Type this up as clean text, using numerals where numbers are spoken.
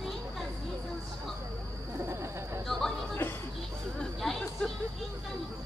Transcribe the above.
演歌製造所、上り餅つき八重新変化。